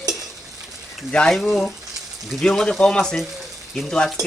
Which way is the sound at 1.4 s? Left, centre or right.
Centre.